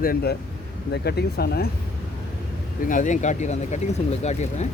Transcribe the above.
என்ற இந்த கட்டிங்ஸான இருங்க, அதையும் காட்டிடுறேன். அந்த கட்டிங்ஸ் உங்களுக்கு காட்டிடுறேன்.